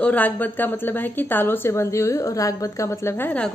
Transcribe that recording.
और रागबद्ध का मतलब है कि तालों से बंधी हुई, और रागबद्ध का मतलब है रागों।